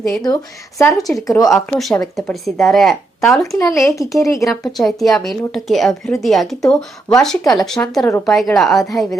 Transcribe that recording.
ಎಂದು ಸಾರ್ವಜನಿಕರು ಆಕ್ರೋಶ ವ್ಯಕ್ತಪಡಿಸಿದ್ದಾರೆ. ತಾಲೂಕಿನಲ್ಲೇ ಕಿಕ್ಕೇರಿ ಗ್ರಾಮ ಪಂಚಾಯಿತಿಯ ಮೇಲ್ನೋಟಕ್ಕೆ ಅಭಿವೃದ್ಧಿಯಾಗಿದ್ದು, ವಾರ್ಷಿಕ ಲಕ್ಷಾಂತರ ರೂಪಾಯಿಗಳ ಆದಾಯವಿದೆ.